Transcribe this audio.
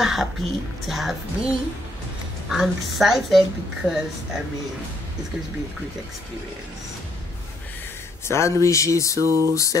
Happy to have me. I'm excited because, I mean, it's going to be a great experience. Sandwiches, so.